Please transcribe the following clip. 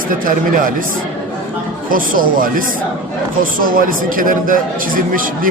Terminalis, Fossa ovalis, Fossa ovalis'in kenarında çizilmiş.